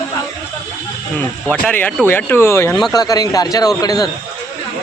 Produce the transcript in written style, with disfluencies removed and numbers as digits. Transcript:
ಒಟ್ಟಾರೆ ಎಟ್ಟು ಎಟ್ಟು ಹೆಣ್ಮಕ್ಳಕ್ಕಾರ ಹಿಂಗೆ ಟಾರ್ಚರ್ ಅವ್ರ ಕಡೆಯಿಂದ.